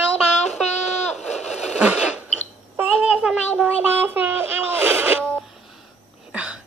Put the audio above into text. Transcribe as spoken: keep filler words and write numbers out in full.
My best friend. So this is for my boy best friend, Alex.